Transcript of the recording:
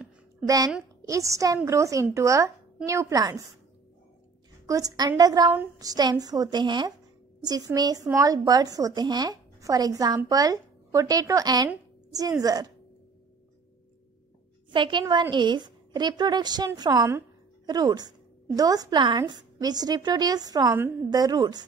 Then each stem grows into a new plants. कुछ underground stems होते हैं जिसमें small buds होते हैं, for example potato and ginger. Second one is reproduction from roots. Those plants which reproduce from the roots.